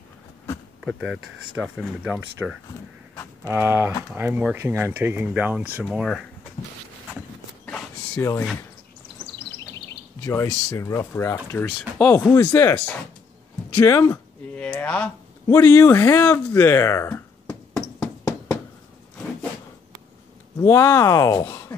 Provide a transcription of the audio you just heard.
Put that stuff in the dumpster. I'm working on taking down some more ceiling joists and roof rafters. Oh, who is this? Jim? Yeah? What do you have there? Wow.